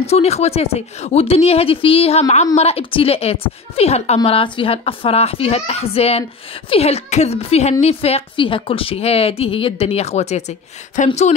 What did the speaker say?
فهمتوني خواتاتي؟ والدنيا هذه فيها معمره ابتلاءات، فيها الأمراض، فيها الأفراح، فيها الأحزان، فيها الكذب، فيها النفاق، فيها كل شيء. هذه هي الدنيا خواتاتي، فهمتوني؟